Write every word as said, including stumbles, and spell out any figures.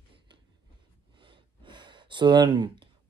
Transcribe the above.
So then